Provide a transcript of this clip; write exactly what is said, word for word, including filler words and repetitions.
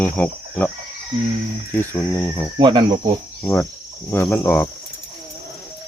หกเนาะ อืม ที่ศูนย์หนึ่งหก งวดนั้นบ่ปู งวดงวดมันออก